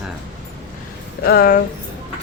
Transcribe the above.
হ্যাঁ।